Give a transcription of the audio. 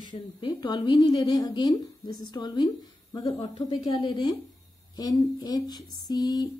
पे टॉलुइन ही ले रहे हैं, again this is toluene, मगर ऑर्थो पे क्या ले रहे हैं, NHCl।